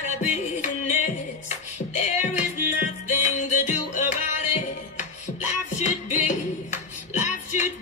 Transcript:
Bitterness. There is nothing to do about it. Life should be, life should.